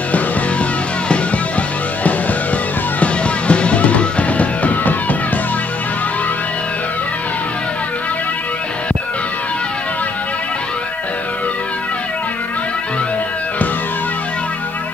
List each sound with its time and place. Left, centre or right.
0.1 s music: left
3.0 s music: left